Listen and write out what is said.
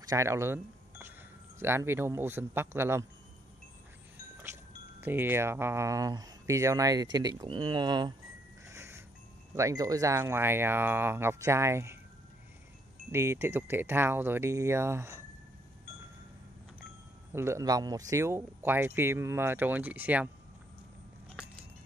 Trai Đạo Lớn, dự án Vinhomes Ocean Park Gia Lâm. Thì video này thì Thiên Định cũng rảnh rỗi ra ngoài Ngọc Trai đi thể dục thể thao rồi đi lượn vòng một xíu, quay phim cho anh chị xem.